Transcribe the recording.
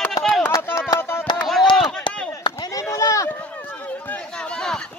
Out, out, out, out, out. Ayun na yung bola.